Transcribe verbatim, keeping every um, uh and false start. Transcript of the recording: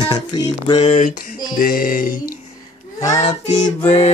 Happy birthday. Happy birthday.